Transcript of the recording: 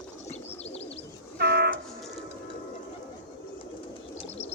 (no speech)